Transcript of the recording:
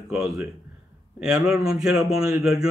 Cose. E allora non c'era buona ragione.